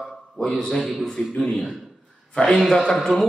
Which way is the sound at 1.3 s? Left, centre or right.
Left.